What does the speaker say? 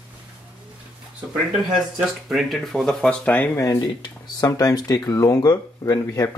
So printer has just printed for the first time, and it sometimes take longer when we have